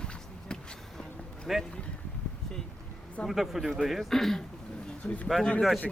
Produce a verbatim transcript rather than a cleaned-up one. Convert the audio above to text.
Net. Burada fludayız. Bence bir daha çek.